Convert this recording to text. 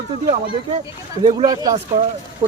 দিয়ে আমাদেরকে regular class করা।